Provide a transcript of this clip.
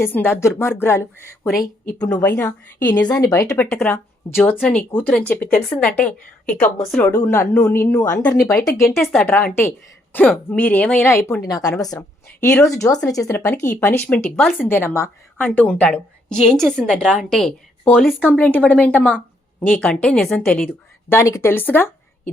చేసిందా దుర్మార్గురాలు. ఒరేయ్, ఇప్పుడు నువ్వైనా ఈ నిజాన్ని బయట పెట్టకరా. జ్యోత్స్న నీ కూతురని చెప్పి తెలిసిందంటే ఇక ముసలోడు నన్ను నిన్ను అందరినీ బయట గెంటేస్తాడ్రా అంటే, మీరేమైనా అయిపోండి, నాకు అనవసరం. ఈ రోజు జ్యోత్స్న చేసిన పనికి ఈ పనిష్మెంట్ ఇవ్వాల్సిందేనమ్మా అంటూ ఉంటాడు. ఏం చేసిందట్రా అంటే, పోలీస్ కంప్లైంట్ ఇవ్వడమేంటమ్మా, నీకంటే నిజం తెలీదు, దానికి తెలుసుగా.